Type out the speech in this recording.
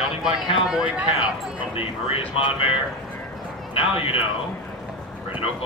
By Cowboy Cow from the Maria's Monmare. Now you know, bred in Oklahoma.